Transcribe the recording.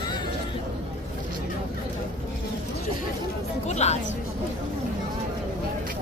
Good lad.